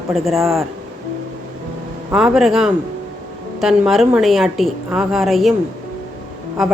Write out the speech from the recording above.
படுகிறார். ஆபிரகாம் தன் மறுமனையாட்டி ஆகாரையும்.